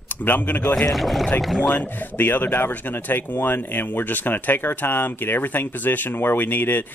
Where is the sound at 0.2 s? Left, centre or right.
Left.